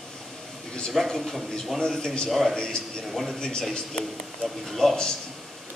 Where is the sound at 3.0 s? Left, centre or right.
Centre.